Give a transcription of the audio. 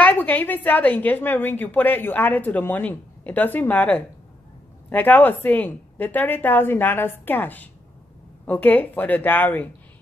Like, we can even sell the engagement ring, you put it, you add it to the money. It doesn't matter. Like I was saying, the $30,000 cash, okay, for the dowry.